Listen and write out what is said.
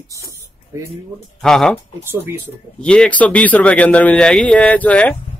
Range भी बोलो। हाँ हाँ, 120 रुपए। ये 120 रुपए के अंदर मिल जाएगी। ये जो है।